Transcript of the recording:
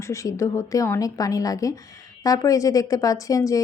সিদ্ধ হতে অনেক পানি লাগে। তারপর এই যে দেখতে পাচ্ছেন যে